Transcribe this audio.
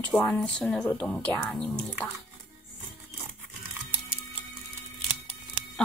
좋아하는 순으로 놓은 게 아닙니다.